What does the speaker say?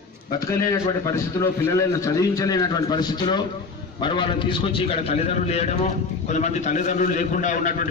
బతకలేనటువంటి పరిస్థితిలో, పిల్లలను చదివించలేనటువంటి పరిస్థితిలో మరి వాళ్ళని తీసుకొచ్చి ఇక్కడ తల్లిదండ్రులు లేయడము, కొంతమంది తల్లిదండ్రులు లేకుండా ఉన్నటువంటి.